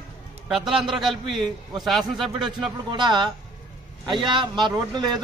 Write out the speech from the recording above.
పెద్దలందరూ కలిపి ఓ శాసనసభ్యుడు వచ్చినప్పుడు కూడా అయ్యా మా రోడ్లు లేదు.